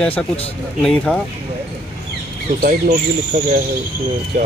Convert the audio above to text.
ऐसा कुछ नहीं था। सुसाइड नोट भी लिखा गया है इसमें क्या?